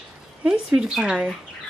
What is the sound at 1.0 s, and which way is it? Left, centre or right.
Speech, right.